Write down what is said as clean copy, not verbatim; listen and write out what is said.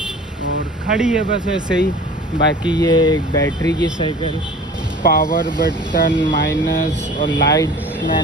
और खड़ी है बस ऐसे ही। बाकी ये एक बैटरी की cycle, power button, minus और लाइट।